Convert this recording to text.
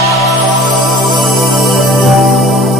(no speech)